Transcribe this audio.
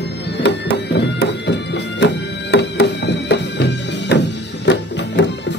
(no speech)